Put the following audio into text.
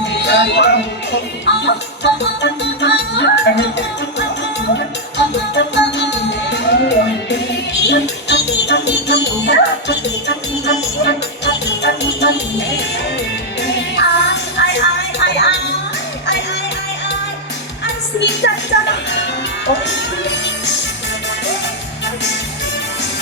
I see จ้าจ้า